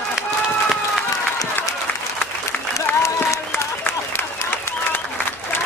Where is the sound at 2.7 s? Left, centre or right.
Left.